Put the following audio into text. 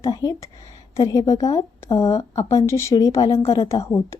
आहेत. तर हे बघा, आपण जे शेळी पालन करत आहोत.